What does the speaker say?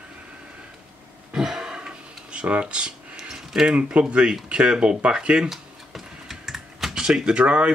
So that's in, plug the cable back in, seat the drive.